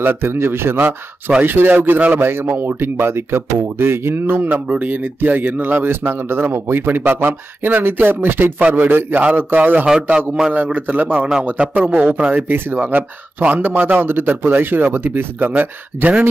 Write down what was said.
நல்லா தெரிஞ்ச விஷயம் தான். ஸோ ஐஸ்வர்யாவுக்கு இதனால் பயங்கரமாக ஓட்டிங் பாதிக்க போகுது. இன்னும் நம்மளுடைய நித்யா என்னெல்லாம் பேசினாங்கன்றதை நம்ம வெயிட் பண்ணி பார்க்கலாம். ஏன்னா நித்யா எப்பவுமே ஸ்ட்ரைட் ஃபார்வேர்டு, யாருக்காவது ஹர்ட் ஆகுமா இல்லைன்னு கூட தெரியல, ஆனால் அவங்க தப்பை ரொம்ப ஓப்பனாகவே பேசிடுவாங்க. ஸோ அந்த மாதிரி தான் வந்துட்டு தற்போது ஐஸ்வர்யா பற்றி பேசியிருக்காங்க. ஜனனி.